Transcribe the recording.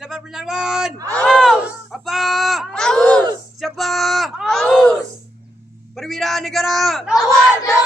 Siapa perlawan? Aus. Apa? Aus. Siapa? Aus. Perwira negara. Lawan.